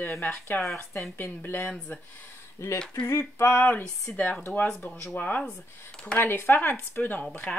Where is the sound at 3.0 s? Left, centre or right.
Left.